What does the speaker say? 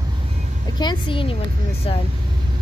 I can't see anyone from this side.